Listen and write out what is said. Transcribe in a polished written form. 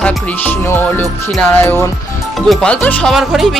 কৃষ্ণ, লক্ষ্মীনারায়ণ, গোপাল তো সবার ঘরেই।